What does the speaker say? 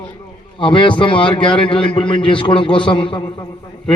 అభయహస్తం 6 గ్యారెంటీలు ఇంప్లిమెంట్ చేసుకోవడం కోసం.